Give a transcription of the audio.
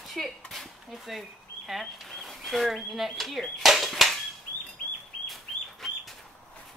Chick, if they've hatched, for the next year.